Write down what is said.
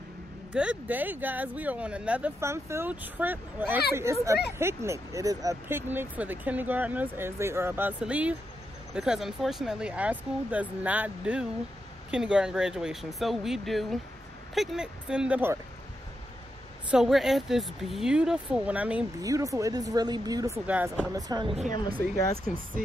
Good day, guys. We are on another fun-filled trip. Well, actually, it's a picnic. It is a picnic for the kindergartners as they are about to leave, because unfortunately, our school does not do kindergarten graduation. So we do picnics in the park. So we're at this beautiful, when I mean beautiful, it is really beautiful, guys. I'm going to turn the camera so you guys can see.